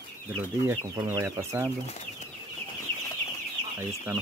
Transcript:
De los días conforme vaya pasando. Ahí están los